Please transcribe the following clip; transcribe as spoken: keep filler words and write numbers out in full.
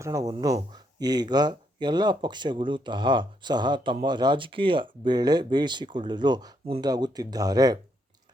ಪ್ರಕರಣವನ್ನು ಈಗ ಎಲ್ಲ ಪಕ್ಷಗಳು ತಹ ಸಹ ತಮ್ಮ ರಾಜಕೀಯ ಬೇಳೆ ಬೇಯಿಸಿಕೊಳ್ಳಲು ಮುಂದಾಗುತ್ತಿದ್ದಾರೆ.